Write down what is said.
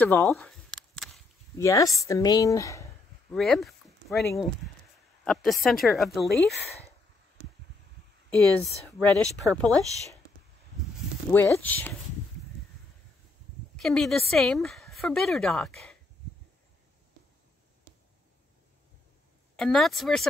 Of all, yes, the main rib running up the center of the leaf is reddish purplish, which can be the same for Bitterdock. And that's where some